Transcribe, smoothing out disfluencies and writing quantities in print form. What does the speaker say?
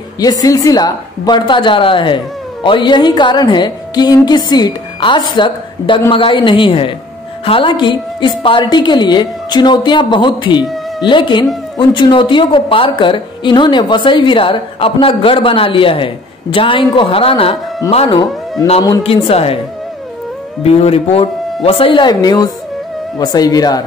ये सिलसिला बढ़ता जा रहा है और यही कारण है कि इनकी सीट आज तक डगमगाई नहीं है। हालांकि इस पार्टी के लिए चुनौतियां बहुत थी, लेकिन उन चुनौतियों को पार कर इन्होंने वसई विरार अपना गढ़ बना लिया है, जहां इनको हराना मानो नामुमकिन सा है। Bureau report, Vasai live news, Vasai Virar.